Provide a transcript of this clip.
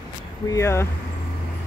We